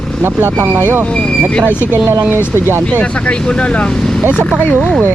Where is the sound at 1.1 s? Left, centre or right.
Left.